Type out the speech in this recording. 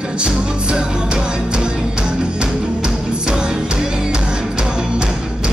Хочу целовать твои яркие губы своей огромной.